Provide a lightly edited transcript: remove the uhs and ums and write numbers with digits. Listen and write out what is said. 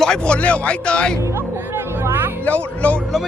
100ผลเลยเหรอไว้เตย ก็คุ้มเลยดิวะ แล้วมัน